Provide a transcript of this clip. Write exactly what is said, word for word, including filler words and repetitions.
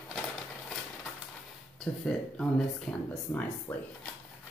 to fit on this canvas nicely.